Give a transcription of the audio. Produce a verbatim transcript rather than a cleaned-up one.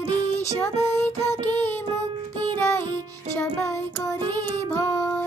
সবাই থাকে মুখ ফিরাই, সবাই করে ভয়।